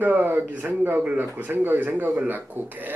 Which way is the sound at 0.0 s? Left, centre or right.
Right.